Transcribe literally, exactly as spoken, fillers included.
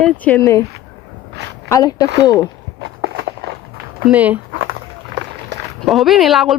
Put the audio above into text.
নে আর একটা কো নে, হবি নি লাগল।